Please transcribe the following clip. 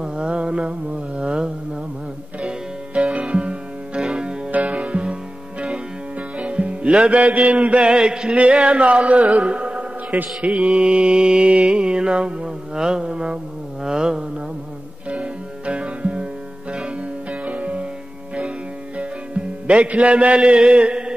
Aman aman. Löbedin bekleyen alır keşin aman aman aman. Beklemeli.